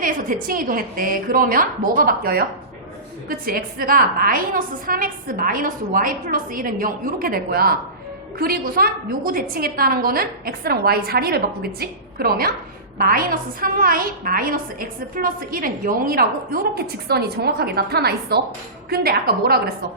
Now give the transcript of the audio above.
대해서 대칭 이동했대. 그러면 뭐가 바뀌어요? 그치, x가 마이너스 3x 마이너스 y 플러스 1은 0 이렇게 될 거야. 그리고선 요거 대칭했다는 거는 x랑 y 자리를 바꾸겠지? 그러면 마이너스 3y 마이너스 x 플러스 1은 0이라고 요렇게 직선이 정확하게 나타나 있어. 근데 아까 뭐라 그랬어?